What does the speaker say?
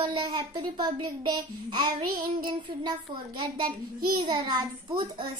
Happy Republic Day. Every Indian should not forget that he is a Rajput, a